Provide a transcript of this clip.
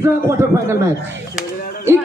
Quarter final match.